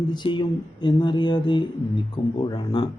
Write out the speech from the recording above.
ചെയ്യും എന്നറിയാതെ നിൽക്കുമ്പോഴാണ്.